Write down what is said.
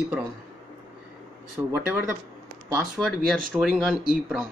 EEPROM. So whatever the password we are storing on EEPROM.